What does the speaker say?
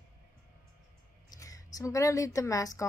So I'm gonna leave the mask on.